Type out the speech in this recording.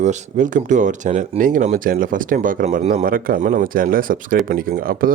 Welcome to our channel. நீங்கள் நம்ம சேனலை ஃபஸ்ட் டைம் பார்க்குற மாதிரி இருந்தால் மறக்காமல் நம்ம சேனலை சப்ஸ்கிரைப் பண்ணிக்கோங்க. அப்போ.